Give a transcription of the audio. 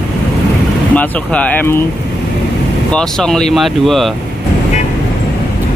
Masuk HM 052.